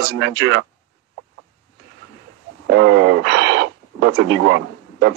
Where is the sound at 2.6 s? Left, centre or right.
Right.